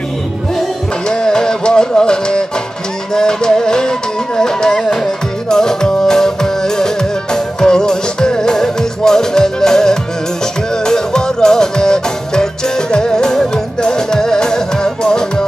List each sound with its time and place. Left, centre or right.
1.0 s music: centre